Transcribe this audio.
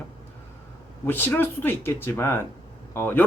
뭐 싫을 수도 있겠지만.